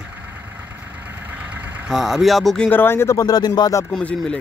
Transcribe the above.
हाँ, अभी आप बुकिंग करवाएंगे तो 15 दिन बाद आपको मशीन मिलेगी।